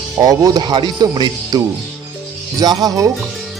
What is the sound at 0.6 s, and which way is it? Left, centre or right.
Speech, right.